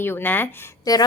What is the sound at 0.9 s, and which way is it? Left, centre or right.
Speech, left.